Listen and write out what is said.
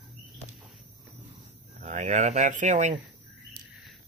I got a bad feeling.